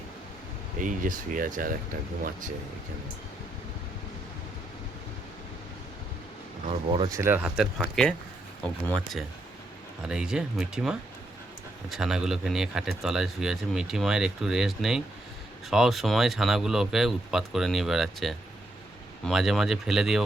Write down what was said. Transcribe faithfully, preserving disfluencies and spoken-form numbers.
এই যে শুয়ে আছে আর একটা ঘুমাচ্ছে এখানে। আমার বড় ছেলের হাতের ফাঁকে ও ঘুমাচ্ছে। আর এই যে মিঠিমা ছানাগুলোকে নিয়ে খাটের তলায় শুয়ে আছে। মিঠিমায়ের একটু রেস্ট নেই, সব সময় ছানাগুলো ওকে উৎপাত করে নিয়ে বেড়াচ্ছে, মাঝে মাঝে ফেলে দিয়ে।